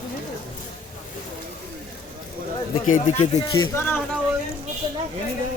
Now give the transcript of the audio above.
দেখি এইদিকে দেখি।